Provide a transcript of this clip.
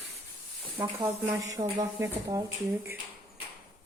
Makas maşallah ne kadar büyük.